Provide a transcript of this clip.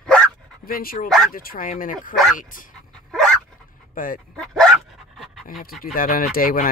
venture will be to try them in a crate, but I have to do that on a day when